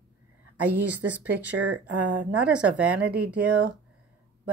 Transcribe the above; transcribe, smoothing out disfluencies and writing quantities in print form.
I used this picture not as a vanity deal, but